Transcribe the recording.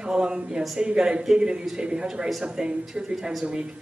Column, say you've got a gig at a newspaper, you have to write something 2 or 3 times a week.